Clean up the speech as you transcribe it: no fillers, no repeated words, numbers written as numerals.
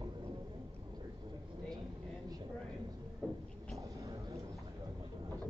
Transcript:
Dane and Brian.